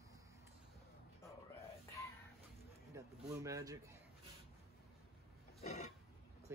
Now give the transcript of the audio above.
All right, got the Blue Magic.